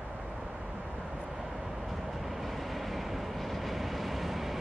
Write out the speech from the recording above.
(no speech)